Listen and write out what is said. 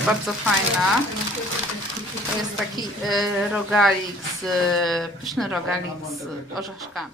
Bardzo fajna. To jest taki rogalik pyszny rogalik z orzeszkami.